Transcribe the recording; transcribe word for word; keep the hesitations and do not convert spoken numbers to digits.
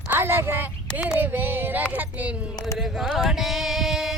அழக திருவேரகத்தின் முருகோனே.